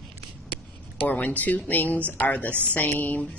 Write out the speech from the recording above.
Or when two things are the same